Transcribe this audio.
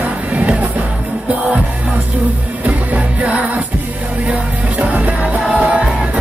Μέσα μου το αίμα σου, την καρδιά στην καρδιά, στο μυαλό.